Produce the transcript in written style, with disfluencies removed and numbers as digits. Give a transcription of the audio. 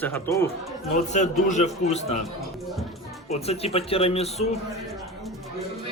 Це готовив. Ну це дуже вкусно. Оце типа тірамісу.